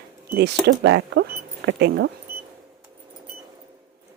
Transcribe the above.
ಇದಿಷ್ಟು back cutting.